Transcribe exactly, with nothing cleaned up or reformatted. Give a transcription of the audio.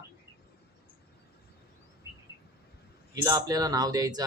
हिला आपल्याला नाव द्यायचं.